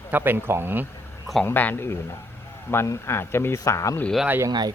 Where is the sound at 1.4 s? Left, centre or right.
Left.